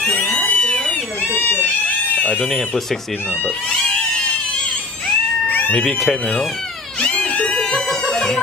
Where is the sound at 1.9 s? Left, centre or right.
Left.